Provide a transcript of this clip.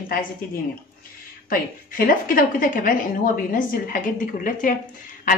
انت عايزه تدهنيه. طيب خلاف كده وكده كمان ان هو بينزل الحاجات دي كلها.